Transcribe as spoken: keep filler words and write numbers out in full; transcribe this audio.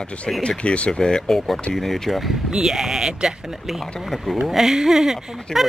I just think it's a case of uh, awkward teenager. Yeah, definitely. I don't want to go. I don't want to do